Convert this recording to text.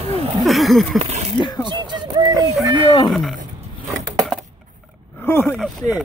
Yo. Yo. Holy shit.